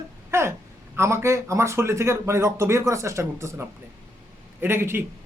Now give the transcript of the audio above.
হ্যাঁ, আমাকে আমার শরীর থেকে মানে রক্ত বের করার চেষ্টা করতেছেন আপনি, এটা কি ঠিক?